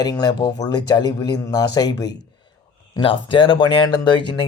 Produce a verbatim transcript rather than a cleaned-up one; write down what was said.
കാര്യങ്ങളപ്പോൾ full ചളി പിളി നാശമായി പോയി. പിന്നെ അഫ്റ്റേറെ പണിയാണ്ട് എന്താ വെച്ചിട്ടുണ്ടെങ്കിൽ.